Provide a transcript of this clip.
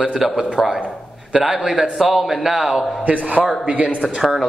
Lifted up with pride. That I believe that Solomon now, his heart begins to turn a